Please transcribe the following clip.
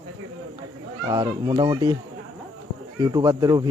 আর মোটামুটি ইউটিউবারদেরও ভিড়।